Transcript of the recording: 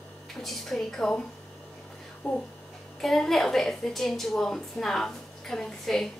which is pretty cool. Ooh, get a little bit of the ginger warmth now coming through.